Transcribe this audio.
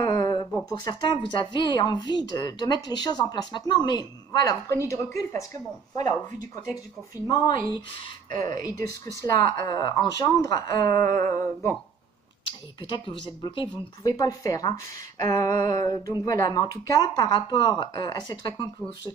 Bon, pour certains, vous avez envie de mettre les choses en place maintenant, mais voilà, vous prenez du recul parce que, bon, voilà, au vu du contexte du confinement et de ce que cela engendre, bon, et peut-être que vous êtes bloqué, vous ne pouvez pas le faire. Hein. Donc voilà, mais en tout cas, par rapport à cette rencontre que vous